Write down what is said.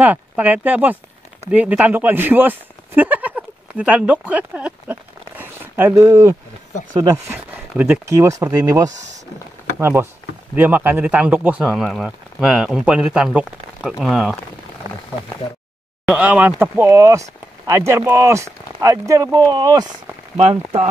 Nah, paketnya bos, ditanduk lagi bos. Ditanduk. Aduh, sudah rezeki bos seperti ini bos. Nah bos, dia makannya ditanduk bos. Nah, umpannya ditanduk. Nah. Ah, mantap bos. Ajar bos, ajar bos. Mantap.